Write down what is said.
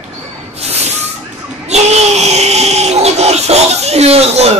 სახლში ეხლა.